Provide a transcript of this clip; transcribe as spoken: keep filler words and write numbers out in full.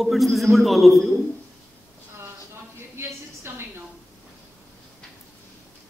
Hope it's visible to all of you. Uh, not yet. Yes, it's coming now.